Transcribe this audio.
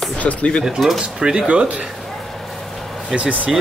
Just leave it. It looks pretty good. As you see,